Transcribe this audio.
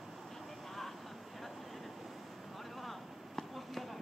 あれは。